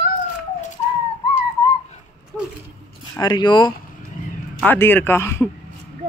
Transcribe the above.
अरे यो आदिर का।